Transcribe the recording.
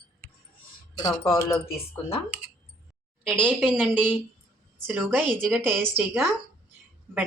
ఇప్పుడు ఒక బౌల్లోకి తీసుకుందాం. రెడీ అయిపోయిందండి. సులువుగా, ఈజీగా, టేస్టీగా.